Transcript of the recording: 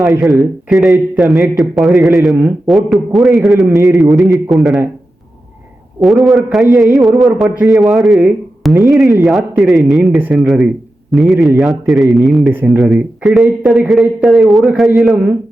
நாய்கள் கிடைத்த மேட்டுப் பகுதிகளிலும் ஓட்டுக் கூரைகளிலும் ஏறி ஒதுங்கிக் கொண்டன. ஒருவர் கையை ஒருவர் பற்றியவாறு நீரில் யாத்திரை நீண்டு சென்றது. நீரில் யாத்திரை நீண்டு சென்றது. கிடைத்தது கிடைத்ததை ஒரு கையிலும்.